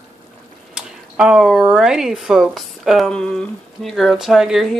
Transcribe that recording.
Alrighty, folks. Your girl Tiger here.